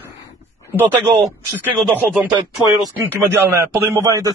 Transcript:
Do tego wszystkiego dochodzą te twoje rozkminki medialne, podejmowanie decyzji.